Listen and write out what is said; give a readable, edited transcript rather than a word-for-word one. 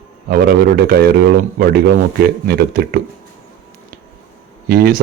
അവർ അവരുടെ കയറുകളും വടികളുമൊക്കെ നിലത്തിട്ടു. ഈ